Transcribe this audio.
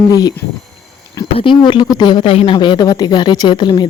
10 ఊర్లకు దేవత అయిన వేదవతి గారి చేతుల మీద.